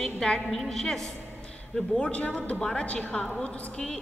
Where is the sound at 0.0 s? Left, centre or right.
Centre.